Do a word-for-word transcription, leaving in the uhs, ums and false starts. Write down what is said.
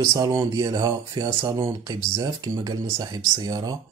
الصالون ديالها فيها صالون نقي بزاف كما قالنا صاحب السيارة.